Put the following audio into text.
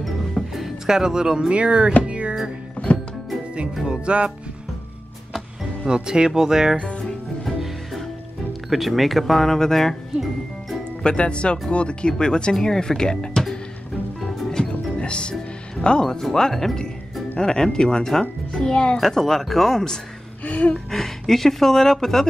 It's got a little mirror here. This thing folds up. Little table there. Put your makeup on over there. But that's so cool to keep. Wait, what's in here? I forget. Let me open this. Oh, that's a lot of empty. A lot of empty ones, huh? Yeah. That's a lot of combs. You should fill that up with other